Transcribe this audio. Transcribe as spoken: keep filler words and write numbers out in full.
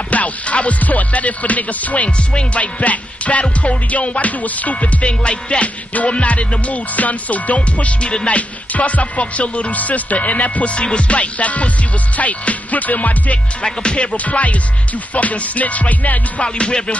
Out. I was taught that if a nigga swing, swing right back. Battle Corleone, why do a stupid thing like that? Yo, I'm not in the mood, son, so don't push me tonight. Plus, I fucked your little sister, and that pussy was right. That pussy was tight, gripping my dick like a pair of pliers. You fucking snitch right now, you probably wearing.